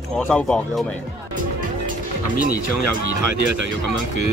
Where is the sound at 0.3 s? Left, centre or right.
Centre.